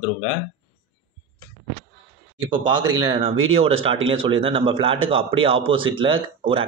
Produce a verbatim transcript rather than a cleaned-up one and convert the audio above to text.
வந்துருங்க. இப்போ பார்க்குறீங்களா, நான் வீடியோவோட ஸ்டார்டிங்லேயே சொல்லியிருந்தேன், நம்ம ஃப்ளாட்டுக்கு அப்படியே ஆப்போசிட்டில் ஒரு.